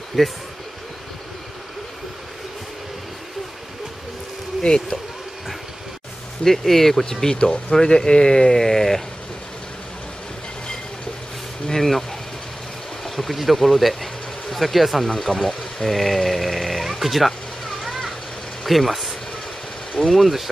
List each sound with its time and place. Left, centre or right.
0.2 s speech: centre
4.6 s speech: centre
6.4 s speech: centre
11.7 s speech: centre
13.0 s speech: centre
17.8 s vehicle: centre
18.6 s speech: centre